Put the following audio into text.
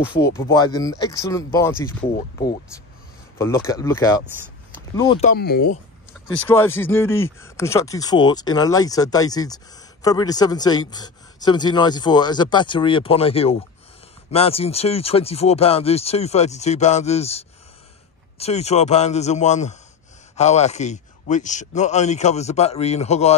Fort provided an excellent vantage port for lookouts. Lord Dunmore describes his newly constructed fort in a letter dated February the 17th, 1794, as a battery upon a hill, mounting two 24-pounders, two 32-pounders, two 12-pounders and one Hawaki, which not only covers the battery in Hog